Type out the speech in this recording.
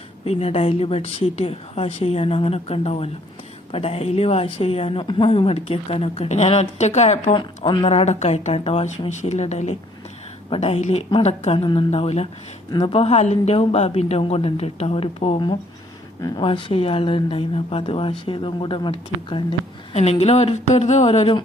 പിന്നെ daily bedsheet wash ചെയ്യാനും അങ്ങനെയൊക്കെ ഉണ്ടാവുമല്ലോ. അപ്പോൾ ഡെയിലി വാഷ് ചെയ്യാനും മടക്കി വെക്കാനൊക്കെ. ഞാൻ ഒറ്റക്കായപ്പം ഒന്നരാടൊക്കെ ആയിട്ടാണ് കേട്ടോ വാഷിംഗ് മെഷീനിലിടൽ. അപ്പോൾ ഡെയിലി മടക്കാനൊന്നും ഉണ്ടാവില്ല. ഇന്നിപ്പോൾ ഹലിന്റെയും ബാബിന്റെയും കൊണ്ടുണ്ട് കേട്ടോ. അവർ പോകുമ്പോൾ വാഷ് ചെയ്യാനുണ്ടായിരുന്നു. അപ്പോൾ അത് വാഷ് ചെയ്തും കൂടെ മടക്കി വെക്കാണ്ട്. അല്ലെങ്കിൽ ഓരോരുത്തരത് ഓരോരോ.